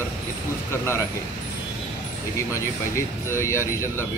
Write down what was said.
हितगुज करणार आहे. ही माझी पहिलीच या रिजनला भेट.